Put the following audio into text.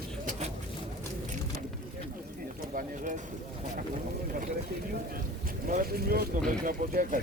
No lepiej miód, to będzie poczekać.